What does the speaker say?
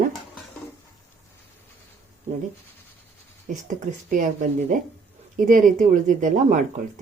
ನೋಡಿ, ಎಷ್ಟು ಕ್ರಿಸ್ಪಿಯಾಗಿ ಬಂದಿದೆ. ಇದೇ ರೀತಿ ಉಳಿದಿದ್ದೆಲ್ಲ ಮಾಡ್ಕೊಳ್ತೀನಿ.